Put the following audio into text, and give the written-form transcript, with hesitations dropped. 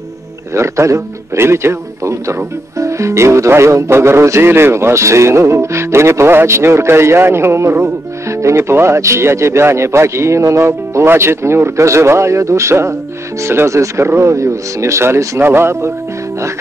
Вертолет прилетел поутру, и вдвоем погрузили в машину. Ты не плачь, Нюрка, я не умру, ты не плачь, я тебя не покину. Но плачет Нюрка, живая душа, слезы с кровью смешались на лапах. Ах,